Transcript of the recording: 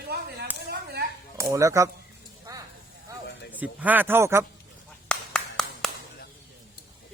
โอ้แล้วครับ 15 เท่าครับ